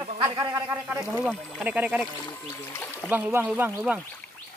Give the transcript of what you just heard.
Kadek, kadek, kadek, kadek, kadek. Lubang, lubang. Kadek, kadek, kadek. Lubang, lubang, lubang, lubang.